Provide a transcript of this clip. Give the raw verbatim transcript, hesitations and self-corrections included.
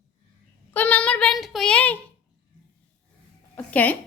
কই মামার ব্যান্ড কই? এই ওকে।